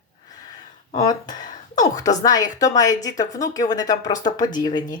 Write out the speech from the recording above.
От. Ну, хто знає, хто має діток, внуків, вони там просто поділені.